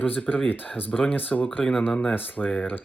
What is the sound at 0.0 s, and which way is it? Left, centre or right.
Speech, left.